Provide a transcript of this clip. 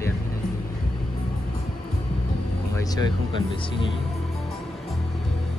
Đẹp này. Mọi người chơi không cần phải suy nghĩ.